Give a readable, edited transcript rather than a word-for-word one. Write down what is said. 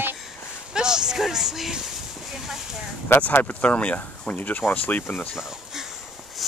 Let's just go to sleep. That's hypothermia when you just want to sleep in the snow.